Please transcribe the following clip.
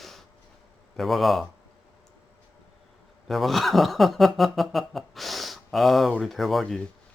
대박아, 대박아. 아, 우리 대박이.